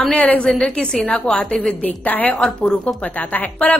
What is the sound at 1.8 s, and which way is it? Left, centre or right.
Speech, left.